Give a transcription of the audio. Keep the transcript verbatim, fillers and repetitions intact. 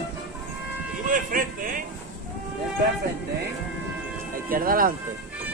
Seguimos de frente, ¿eh? Siempre al frente, ¿eh? La izquierda adelante.